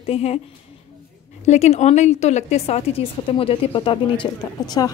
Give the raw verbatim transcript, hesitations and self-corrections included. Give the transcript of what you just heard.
हैं, लेकिन ऑनलाइन तो लगते साथ ही चीज़ ख़त्म हो जाती है, पता भी नहीं चलता। अच्छा।